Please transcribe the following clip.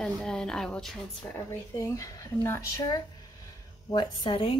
And then I will transfer everything. I'm not sure what setting.